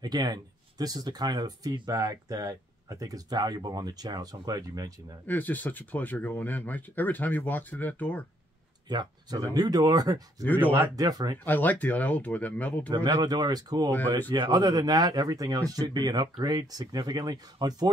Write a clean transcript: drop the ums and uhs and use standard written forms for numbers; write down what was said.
Again, this is the kind of feedback that I think is valuable on the channel, so I'm glad you mentioned that. It's just such a pleasure going in, right? Every time you walk through that door. Yeah, so the new door is a lot different. I like the old door, that metal door. The metal door is cool, but yeah, cool. Other than that, everything else should be an upgrade significantly. Unfortunately,